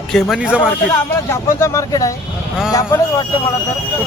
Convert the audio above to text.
खेमानीचा market. आम्हाला जापानचा market आहे. जापानच वाटतं मला तर.